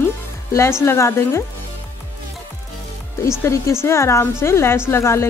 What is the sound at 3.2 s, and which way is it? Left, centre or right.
Speech, centre.